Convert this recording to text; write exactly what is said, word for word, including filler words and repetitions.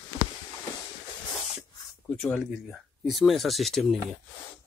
कुछ ऑयल गिर गया। इसमें ऐसा सिस्टम नहीं है।